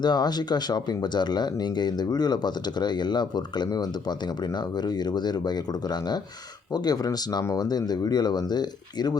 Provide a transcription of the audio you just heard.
இந்த ஆஷிகா ஷாப்பிங் பஜாரில் நீங்கள் இந்த வீடியோவில் பார்த்துட்டு இருக்கிற எல்லா பொருட்களுமே வந்து பார்த்திங்க அப்படின்னா வெறும் 20 ரூபாய்க்கு கொடுக்குறாங்க. ஓகே ஃப்ரெண்ட்ஸ், நாம் வந்து இந்த வீடியோவில் வந்து 20